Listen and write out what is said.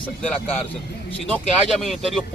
De la cárcel, sino que haya ministerio.